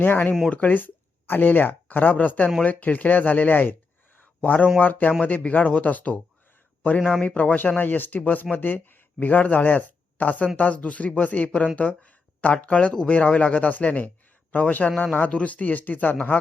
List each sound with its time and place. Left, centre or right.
0.0 s speech: left
7.2 s speech: left